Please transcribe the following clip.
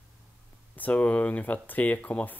Så ungefär 3,5.